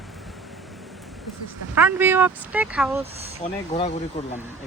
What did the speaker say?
This is the front view of steak house. অনেক ঘোরাঘুরি করলাম।